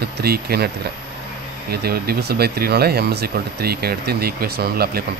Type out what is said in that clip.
3kன்னு எடுத்துக்கிறேன். இது divisible by 3னால m is equal to 3k எடுத்து இந்த ஈக்குவேஷன் ஒன்றில் அப்ளை பண்ணுறேன்.